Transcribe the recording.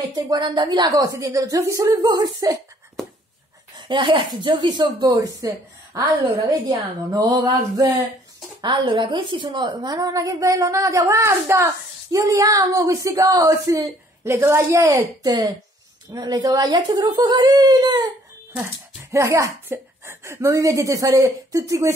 Mette 40.000 cose dentro, già ho visto le borse. Ragazzi, già ho visto borse. Allora, vediamo. No, vabbè. Allora, questi sono... Madonna, che bello, Nadia, guarda! Io li amo questi cosi. Le tovagliette. Le tovagliette troppo carine. Ragazze, non mi vedete fare tutti questi